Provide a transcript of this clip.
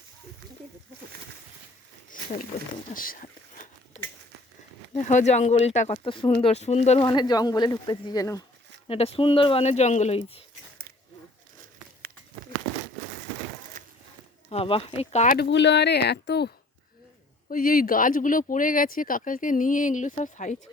স্বর্গ তোমার সাথে। দেখো জঙ্গলটা কত সুন্দর, সুন্দরবনের জঙ্গলে ঢুকতেছি যেন, এটা সুন্দরবনের জঙ্গল হয়েছে। বাবা, এই কাঠগুলো আরে এত, ওই যে ওই গাছগুলো পড়ে গেছে, কাকাকে নিয়ে এগুলো সব সাইজ।